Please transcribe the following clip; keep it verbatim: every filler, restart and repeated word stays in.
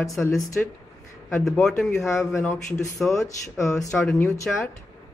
Are listed. At the bottom you have an option to search, uh, start a new chat.